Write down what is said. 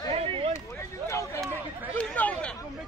You know that. You know that.